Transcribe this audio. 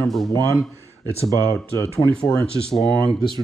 Number one, it's about 24 inches long. This would